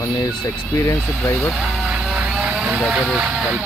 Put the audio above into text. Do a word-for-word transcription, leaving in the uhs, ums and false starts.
One is experienced driver and the other is helper.